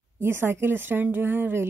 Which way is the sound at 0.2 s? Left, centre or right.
Right.